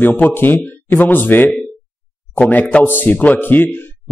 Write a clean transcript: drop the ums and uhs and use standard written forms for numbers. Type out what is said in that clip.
Um pouquinho e vamos ver como é que está o ciclo aqui.